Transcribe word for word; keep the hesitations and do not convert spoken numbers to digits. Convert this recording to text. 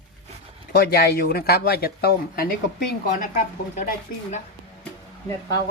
พ่อใหญ่อยู่นะครับ ว่าจะต้ม อันนี้ก็ปิ้งก่อนนะครับ ผมจะได้ปิ้งแล้ว เนี่ยเตา